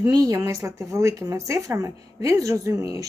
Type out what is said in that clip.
Вміє мислити великими цифрами, він зрозуміє,